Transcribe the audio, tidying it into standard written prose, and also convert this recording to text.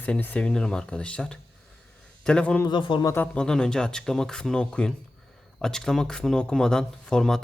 Sevinirim arkadaşlar. Telefonumuza format atmadan önce açıklama kısmını okuyun. Açıklama kısmını okumadan format